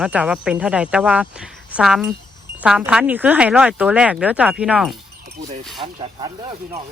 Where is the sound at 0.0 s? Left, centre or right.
Centre.